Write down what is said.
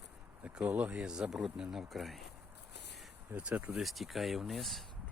Екологія забруднена вкрай. І оце туди стікає вниз.